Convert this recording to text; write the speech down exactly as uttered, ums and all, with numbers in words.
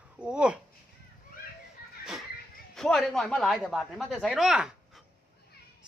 โอ้ พ่อเด็กหน่อยมาหลายแต่บาทนี่มาแต่ไสเนาะ?